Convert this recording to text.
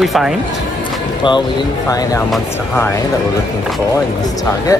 We find? Well, we didn't find our Monster High that we're looking for in this Target.